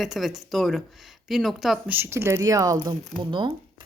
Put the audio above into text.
Evet, doğru. 1.62 lariye aldım bunu.